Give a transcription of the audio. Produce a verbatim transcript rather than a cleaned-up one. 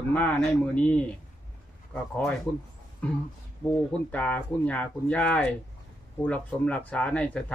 มาในมือนี้ ก็ขอให้คุณ ปู่คุณตาคุณยาคุณยาย ผู้รักสมรักษาในสถาน